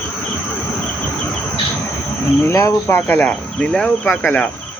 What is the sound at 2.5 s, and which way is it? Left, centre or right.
Speech, left.